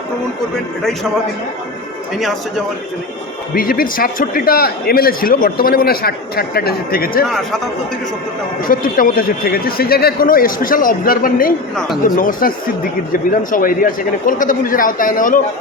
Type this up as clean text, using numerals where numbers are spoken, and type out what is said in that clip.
আক্রমণ করবেন, এটাই স্বাভাবিক। এ নিয়ে আশ্চর্য হওয়ার কিছু নেই। বিজেপির 67টা এমএলএ ছিল, বর্তমানে মনে হয় 60টা থেকেছে। না, 77 থেকে 70টা মতো। 70টা মতো থেকেছে। সেই জায়গায় কোনো স্পেশাল অবজারভার নেই? না। তো নওশাদ সিদ্দিকির যে বিধানসভা এরিয়া, সেখানে কলকাতা পুলিশের আওতায় আনা হলো।